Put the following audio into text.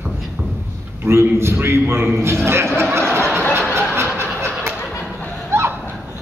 Room 31.